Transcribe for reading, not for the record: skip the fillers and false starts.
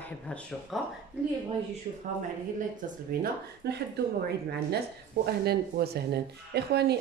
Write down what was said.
صاحب هاد الشقة اللي يبغى يجي يشوفها ما عليه الا يتصل بينا، نحدوا موعد مع الناس، واهلا وسهلا اخواني.